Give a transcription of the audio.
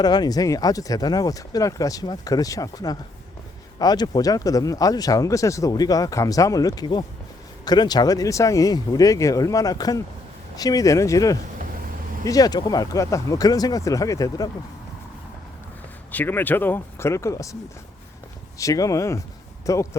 살아가는 인생이 아주 대단하고 특별할 것 같지만 그렇지 않구나. 아주 보잘것없는 아주 작은 것에서도 우리가 감사함을 느끼고 그런 작은 일상이 우리에게 얼마나 큰 힘이 되는지를 이제야 조금 알 것 같다. 뭐 그런 생각들을 하게 되더라고. 지금의 저도 그럴 것 같습니다. 지금은 더욱더.